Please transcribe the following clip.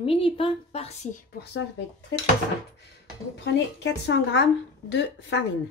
Mini pain farci. Pour ça, ça va être très très simple. Vous prenez 400 g de farine.